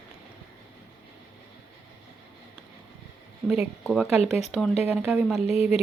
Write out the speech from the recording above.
మీరు ఎక్కువ కలిపేస్తూ ఉంటే కనుక అవి మళ్ళీ.